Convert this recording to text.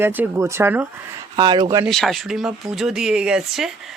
গেছে গোছানো। আর ওখানে শাশুড়ি মা পুজো দিয়ে গেছে।